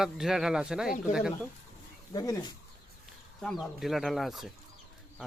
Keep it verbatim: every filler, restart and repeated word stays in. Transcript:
ঢিলা ঢালা আছে না? একটু দেখেন তো। দেখি না, চাম ভালো। ঢিলা ঢালা আছে।